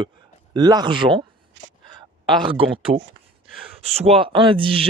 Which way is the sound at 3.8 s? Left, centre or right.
Right.